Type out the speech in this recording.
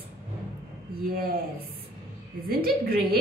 Yes. Isn't it great?